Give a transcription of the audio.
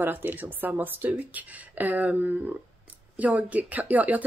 Att det är liksom samma stuk. Jag